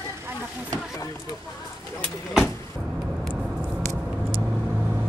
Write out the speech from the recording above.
אנחנו.